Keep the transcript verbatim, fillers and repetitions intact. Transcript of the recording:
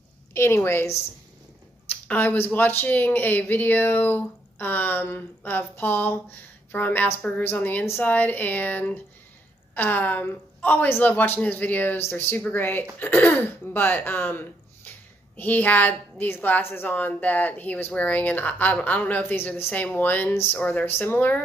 Anyways, I was watching a video um, of Paul from Asperger's on the Inside, and um, always love watching his videos. They're super great. But um, he had these glasses on that he was wearing, and I, I don't know if these are the same ones or they're similar.